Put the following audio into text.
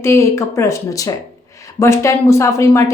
તે એક પ્રશ્ન છે. બસ સ્ટેન્ડ મુસાફરી માટે.